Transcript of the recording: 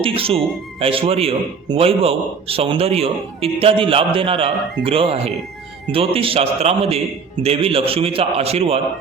भौतिक सुख, ऐश्वर, वैभव, सौंदर्य इत्यादी लाभ देणारा ग्रह आहे. ज्योतिषशास्त्रामध्ये देवी लक्ष्मीचा आशीर्वाद.